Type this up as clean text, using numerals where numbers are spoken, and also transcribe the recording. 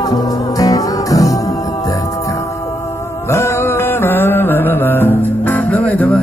Детка. Ла-ла-ла-ла-ла-ла. Давай, давай.